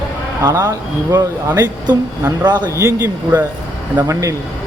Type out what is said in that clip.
ஆனால் அனைத்தும் நன்றாக இயங்கியும் கூட இந்த மண்ணில்.